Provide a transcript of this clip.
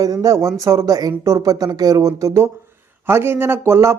ರೂಪಾಯಿಂದ 1800 ರೂಪಾಯಿ ತನಕ ಇರುವಂಥದ್ದು. ಹಾಗೆ ಇಂದಿನ ಕೊಲ್ಲಾಪುರ.